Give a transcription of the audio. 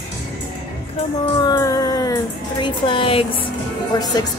Come on. 3 flags or 6.